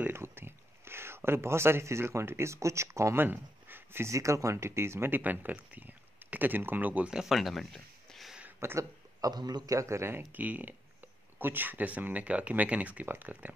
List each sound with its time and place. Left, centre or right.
0.1 s speech: right
3.2 s a sound: right
4.1 s speech: right
5.2 s speech: right
7.1 s speech: centre
8.5 s speech: right
9.2 s speech: right
10.3 s speech: right